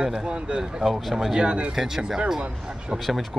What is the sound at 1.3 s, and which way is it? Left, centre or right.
Speech, right.